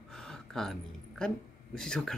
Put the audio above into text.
カミカミ。後ろから。